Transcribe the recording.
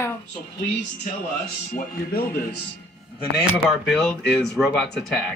So please tell us what your build is. The name of our build is Robots Attack.